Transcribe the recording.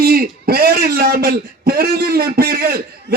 பேர் இல்லாமல் தெருவில் நிற்பீர்கள்.